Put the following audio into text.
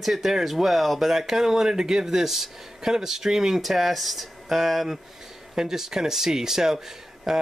Hit there as well, but I kind of wanted to give this kind of a streaming test and just kind of see. So.